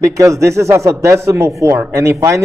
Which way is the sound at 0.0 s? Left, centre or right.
Right.